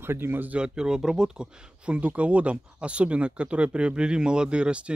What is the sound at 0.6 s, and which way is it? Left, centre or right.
Speech, centre.